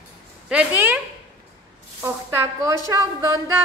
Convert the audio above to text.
Ready? 880.